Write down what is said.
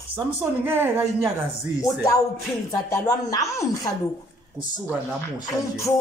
Samson ngeke ayinyakazise. Utawuphindza dalwami namuhla lokhu. Kusuka namuhla nje.